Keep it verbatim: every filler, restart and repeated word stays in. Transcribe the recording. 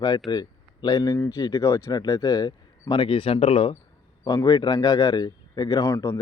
Factory line నుంచి ఇటుగా వచ్చినట్లయితే మనకి సెంటర్లో వంగవీటి రంగా గారి విగ్రహం ఉంటుంది.